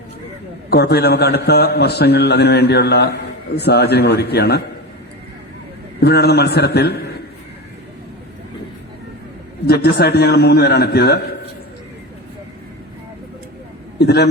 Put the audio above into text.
കുഴപ്പമില്ല, നമുക്ക് അടുത്ത വർഷങ്ങളിൽ അതിനുവേണ്ടിയുള്ള സാഹചര്യങ്ങൾ ഒരുക്കിയാണ്. ഇവിടെ നടന്ന മത്സരത്തിൽ ജഡ്ജസായിട്ട് ഞങ്ങൾ മൂന്ന് പേരാണ് എത്തിയത്. ഇതിലെ.